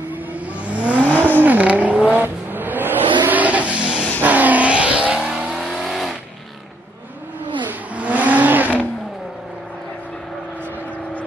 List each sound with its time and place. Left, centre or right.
0.3 s vehicle: right
2.2 s vehicle: right
5.5 s vehicle: centre
7.9 s vehicle: right